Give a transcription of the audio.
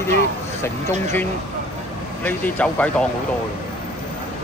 啲城中村呢啲走鬼檔好多嘅。